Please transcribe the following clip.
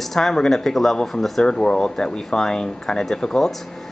This time we're going to pick a level from the third world that we find kind of difficult.